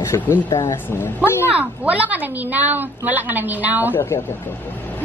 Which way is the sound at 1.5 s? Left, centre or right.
Centre.